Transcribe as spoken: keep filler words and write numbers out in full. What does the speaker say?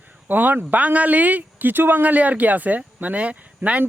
ওহন বাঙালি, কিছু বাঙালি আর কি আছে, মানে নাইন।